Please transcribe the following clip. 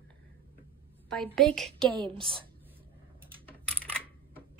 By Big Games.